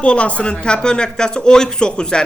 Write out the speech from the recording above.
Parabolasının təpə nöqtəsi OX oxu üzərində.